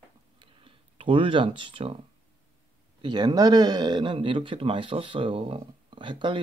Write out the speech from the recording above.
돌잔치죠. 옛날에는 이렇게도 많이 썼어요. 헷갈리.